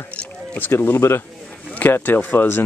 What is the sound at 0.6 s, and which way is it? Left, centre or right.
Speech, left.